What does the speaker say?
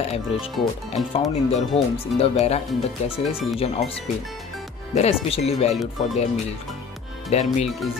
Average goat and found in their homes in the Vera in the Cáceres region of Spain. They are especially valued for their milk. Their milk is